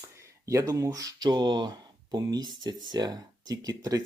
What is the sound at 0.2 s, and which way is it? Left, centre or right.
Speech, right.